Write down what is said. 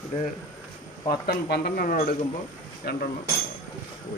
ഇത് 12 എണ്ണം എടുക്കുമ്പോൾ രണ്ടെണ്ണം പോയി.